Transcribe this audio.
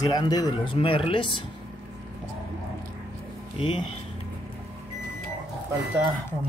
Grande de los merles. Y falta uno.